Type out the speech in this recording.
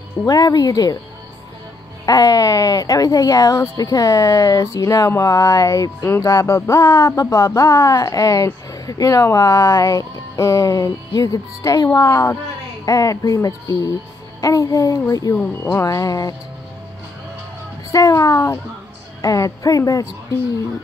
Whatever you do. And everything else, because you know why, blah blah blah blah blah blah, and you know why, and you can stay wild and pretty much be anything what you want. Stay wild and pretty much be.